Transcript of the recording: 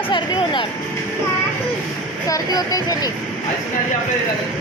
सर्दी होणार, सर्दी होते सनी.